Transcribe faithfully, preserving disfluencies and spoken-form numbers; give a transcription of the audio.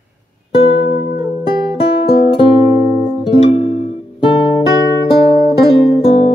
(no speech)